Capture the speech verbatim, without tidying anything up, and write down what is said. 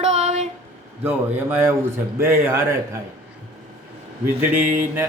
આવે? જો, એમાં એવું છે, બે હારે થાય વીજળીને.